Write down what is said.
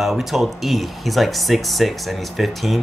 We told E, he's like 6'6" and he's 15.